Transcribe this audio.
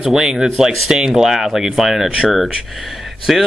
Wings, it's like stained glass like you'd find in a church. See, this